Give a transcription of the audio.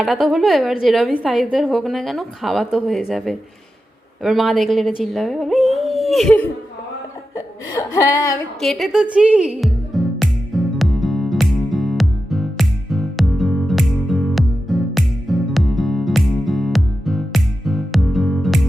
কাটা তো হলো, এবার যেরকমই সাইজের হোক না কেন খাওয়া তো হয়ে যাবে। এবার মা দেখলে এটা চিল্লাবে, বলবে, হ্যাঁ আমি কেটে তো ছি।